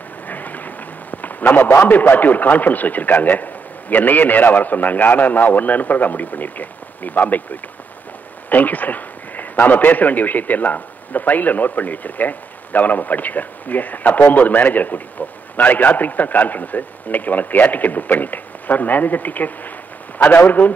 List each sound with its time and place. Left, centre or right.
0.3 s a sound: left
2.0 s a man's voice: left
8.5 s a man's voice: left